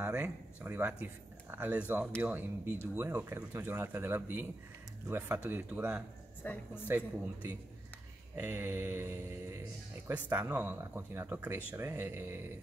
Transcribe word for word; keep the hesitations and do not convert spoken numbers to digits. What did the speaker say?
Siamo arrivati all'esordio in B due, ok, l'ultima giornata della B, dove ha fatto addirittura sei punti. sei punti. E, e quest'anno ha continuato a crescere e